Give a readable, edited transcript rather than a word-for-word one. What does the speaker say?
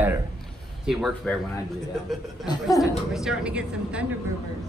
Better. See, it works better when I do it. We're starting to get some thunder rumors.